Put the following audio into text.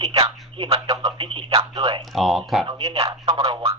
กรรมที่มันกำหนดพิธีกรรมด้วย อ๋อครับ ตรงนี้เนี่ยต้องระวัง